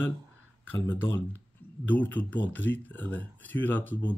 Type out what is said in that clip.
Kanë me dalë durt tu të bo dritë edhe fytyra tu të bo.